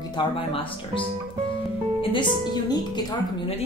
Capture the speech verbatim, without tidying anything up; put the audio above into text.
Guitar by Masters. In this unique guitar community,